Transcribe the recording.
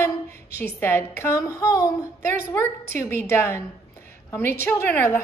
She said, "Come home, there's work to be done." How many children are left?